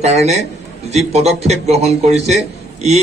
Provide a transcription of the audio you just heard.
কাৰণে যি পদক্ষেপ গ্ৰহণ কৰিছে, ই।